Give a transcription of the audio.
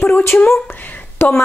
Por último, tomar